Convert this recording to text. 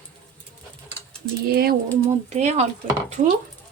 দিয়ে ওর মধ্যে অল্প একটু।